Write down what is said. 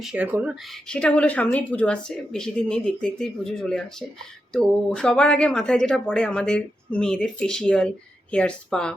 Share করবো না। সেটা হলো সামনেই পুজো আসছে, বেশি দিন নেই, দেখতে দেখতেই পুজো চলে আসে। তো সবার আগে মাথায় যেটা পড়ে আমাদের মেয়েদের facial, hair spa.